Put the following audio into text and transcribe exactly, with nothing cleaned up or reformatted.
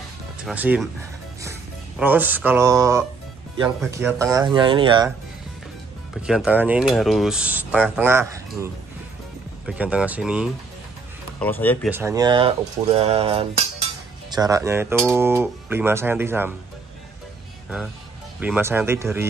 Jelasin. Terus kalau yang bagian tengahnya ini ya, bagian tengahnya ini harus tengah-tengah nih. Bagian tengah sini. Kalau saya biasanya ukuran jaraknya itu lima sentimeter Sam. Nah, lima sentimeter dari.